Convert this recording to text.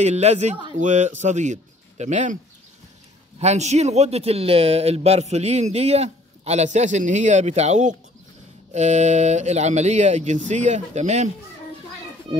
اللزج وصديد. تمام. هنشيل غدة البارثولين دي على أساس ان هي بتعوق العملية الجنسية. تمام.